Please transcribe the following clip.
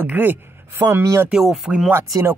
Malgre fanmi an te ofri mwatye nan.